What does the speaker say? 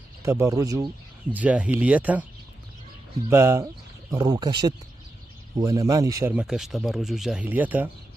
تەبەڕوج و جاهلیەتە بە ڕووکەشت و نەمانی شەرمەکەش تەبەڕوج و جاهلیەتە.